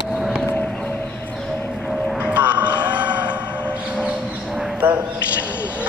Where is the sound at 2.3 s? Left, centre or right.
Right.